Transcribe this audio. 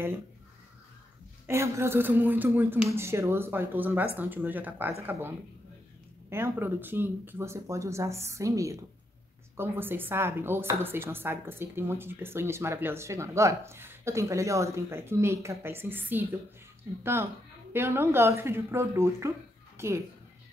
É um produto muito, muito, muito cheiroso. Olha, eu tô usando bastante, o meu já tá quase acabando. É um produtinho que você pode usar sem medo. Como vocês sabem, ou se vocês não sabem, que eu sei que tem um monte de pessoinhas maravilhosas chegando agora. Eu tenho pele oleosa, eu tenho pele acneica, pele sensível. Então, eu não gosto de produto que